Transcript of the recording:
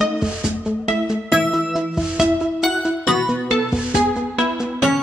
(no speech)